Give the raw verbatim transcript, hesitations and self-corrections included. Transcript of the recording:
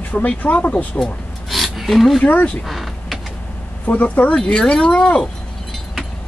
From a tropical storm in New Jersey for the third year in a row.